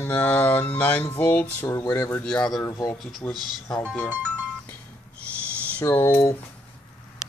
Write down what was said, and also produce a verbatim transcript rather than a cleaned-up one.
uh, nine volts or whatever the other voltage was out there. So.